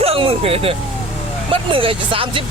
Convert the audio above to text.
เครื่องมือเนี่ย มัดมือก็จะ 30